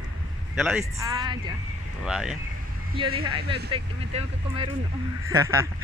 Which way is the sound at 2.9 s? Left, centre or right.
Centre.